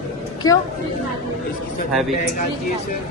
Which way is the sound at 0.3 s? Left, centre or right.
Centre.